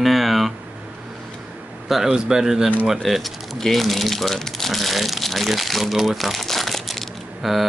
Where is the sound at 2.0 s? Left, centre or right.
Centre.